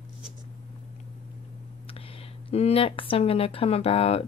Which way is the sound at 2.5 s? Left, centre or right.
Left.